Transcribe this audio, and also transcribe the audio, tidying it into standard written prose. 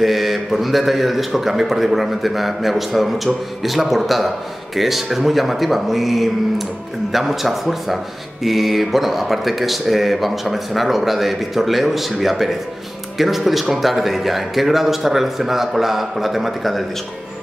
Por un detalle del disco que a mí particularmente me ha gustado mucho, y es la portada, que es muy llamativa, da mucha fuerza. Y bueno, aparte que es, vamos a mencionar la obra de Víctor Leo y Silvia Pérez. ¿Qué nos podéis contar de ella? ¿En qué grado está relacionada con la temática del disco?